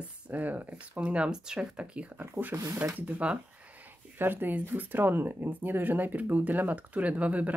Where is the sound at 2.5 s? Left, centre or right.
Right.